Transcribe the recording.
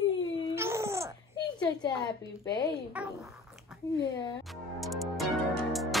He's such a happy baby. Yeah.